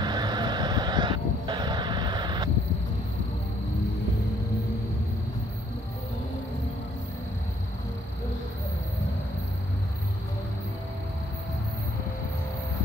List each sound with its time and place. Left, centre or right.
0.0 s vehicle: centre